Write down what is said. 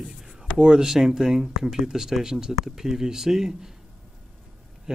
Or the same thing, compute the stations at the PVC.